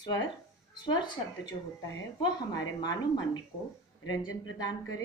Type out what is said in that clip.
स्वर शब्द जो होता है वो हमारे मानव मन को रंजन प्रदान करे।